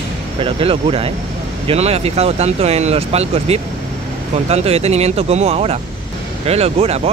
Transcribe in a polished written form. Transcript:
Pero qué locura, ¿eh? Yo no me había fijado tanto en los palcos VIP con tanto detenimiento como ahora. ¡Qué locura, po!